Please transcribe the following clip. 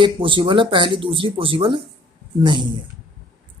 एक पॉसिबल है, पहली दूसरी पॉसिबल नहीं है।